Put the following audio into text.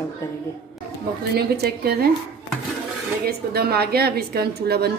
करेंगे। मकरोनी को चेक कर रहे हैं, देखिए इसको दम आ गया। अभी इसका हम चूल्हा बंद।